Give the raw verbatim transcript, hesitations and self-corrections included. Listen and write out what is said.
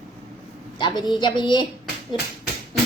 จับไปดีจับไปดีอึด